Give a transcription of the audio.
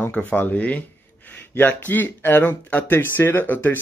Que eu falei. E aqui era o terceiro